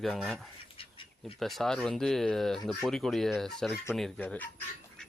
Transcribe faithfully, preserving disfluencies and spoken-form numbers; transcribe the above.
இருக்காங்க. இப்போ சார் வந்து இந்த பொறிக்கொடியை செலக்ட் பண்ணியிருக்காரு.